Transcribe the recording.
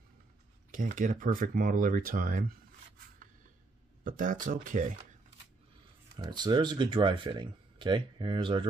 Can't get a perfect model every time, but that's okay. All right, so there's a good dry fitting. Okay, here's our